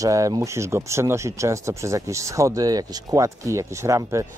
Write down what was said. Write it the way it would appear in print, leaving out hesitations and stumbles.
Że musisz go przenosić często przez jakieś schody, jakieś kładki, jakieś rampy.